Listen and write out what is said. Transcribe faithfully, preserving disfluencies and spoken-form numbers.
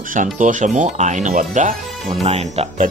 సంతోషము ఆయన వద్ద ఉన్నాయంట.